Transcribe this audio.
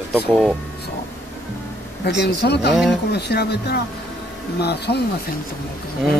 っとこう。そう。だけどそのためにこれを調べたら、まあ損はせんと思うけど。